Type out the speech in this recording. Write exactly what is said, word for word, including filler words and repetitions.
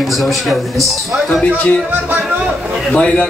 Bize hoş geldiniz. Tabii ki bayrak.